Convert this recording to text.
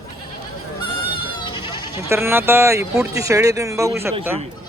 मित्रांनो, आता ही पुढची शेळी तुम्ही बघू शकता.